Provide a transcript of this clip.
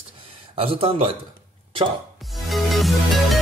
Also dann Leute, ciao!